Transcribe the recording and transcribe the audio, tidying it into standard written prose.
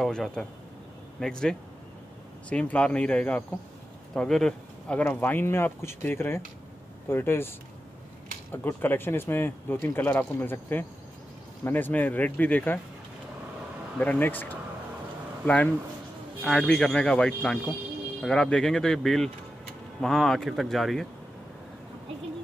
हो जाता है। Next day same flower नहीं रहेगा आपको। तो अगर आप वाइन में आप कुछ देख रहे हैं तो it is a good collection. इसमें 2-3 कलर आपको मिल सकते हैं। मैंने इसमें रेड भी देखा है। मेरा next plan add भी करने का वाइट प्लांट को। अगर आप देखेंगे तो ये बेल वहाँ आखिर तक जा रही है।